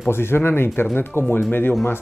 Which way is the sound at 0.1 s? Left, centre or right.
Left.